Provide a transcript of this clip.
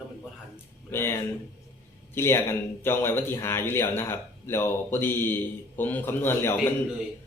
มันบ่ทัน แม่น ที่แรกกันจองไว้วันที่5อยู่แล้วนะครับแล้วพอดีผมคำนวณแล้วมัน เต็มเลย